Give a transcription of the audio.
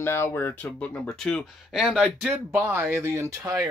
Now we're to book number 2, and I did buy the entire